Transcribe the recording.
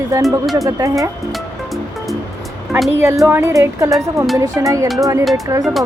Design बघू शकत आहे आणि येल्लो आणि रेड कलरचं कॉम्बिनेशन आहे. येल्लो आणि रेड कलरचं.